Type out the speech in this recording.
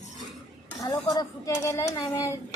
ভালো করে ফুটে গেলে নেমে।